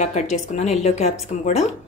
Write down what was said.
Cut చేసుకున్నాను. Yellow capsicum కూడా.